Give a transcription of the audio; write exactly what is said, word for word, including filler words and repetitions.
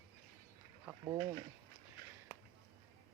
ผักบุ้ง